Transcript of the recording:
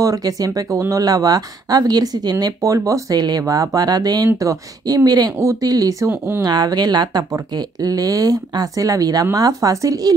Porque siempre que uno la va a abrir, si tiene polvo, se le va para adentro. Y miren, utilizo un abre lata porque le hace la vida más fácil y